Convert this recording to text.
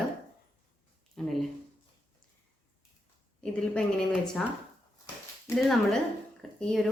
കണ്ടില്ലേ? ഇതിലിപ്പോൾ എങ്ങനെയെന്ന് വെച്ചാൽ ഇതിൽ നമ്മൾ ഈ ഒരു